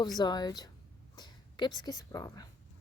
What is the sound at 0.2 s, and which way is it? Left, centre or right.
Speech, centre.